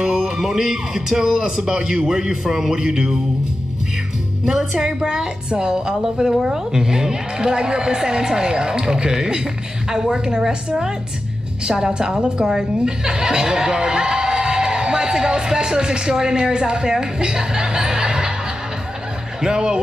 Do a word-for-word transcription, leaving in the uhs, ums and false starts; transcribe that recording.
Monique, tell us about you. Where are you from? What do you do? Military brat, so all over the world. Mm-hmm. But I grew up in San Antonio. Okay. I work in a restaurant. Shout out to Olive Garden. Olive Garden. My to-go specialist extraordinaires out there. Now, uh,